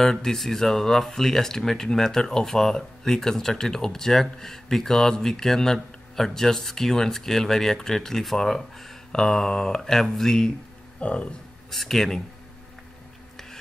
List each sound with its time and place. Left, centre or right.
0.0 s speech: centre
11.0 s speech: left
11.7 s speech: centre